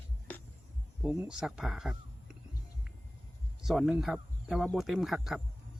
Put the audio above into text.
ผงซักผ้าครับ ช้อนหนึ่งครับ แต่ว่าบ่เต็มคักครับ